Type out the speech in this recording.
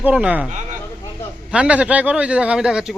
করো না, ঠান্ডা আছে, ট্রাই করো। এই যে দেখো, আমি দেখাচ্ছি।